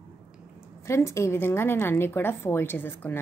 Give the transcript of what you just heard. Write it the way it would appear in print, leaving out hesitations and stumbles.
Friends, ఈ విధంగా నేను అన్నీ కూడా ఫోల్డ్ చేసేసుకున్నాను.